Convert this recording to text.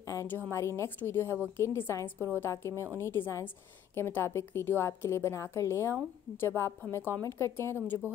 And जो हमारी next video है वो किन डिज़ाइंस पर हो, ताकि मैं उन्हीं डिज़ाइंस के मुताबिक वीडियो आपके लिए बना कर ले आऊँ। जब आप हमें कमेंट करते हैं तो मुझे बहुत।